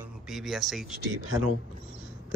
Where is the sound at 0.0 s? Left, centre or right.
Centre.